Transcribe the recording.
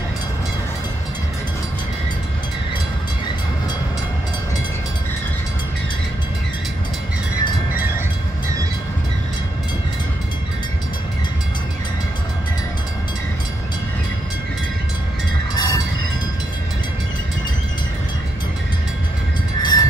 (no speech)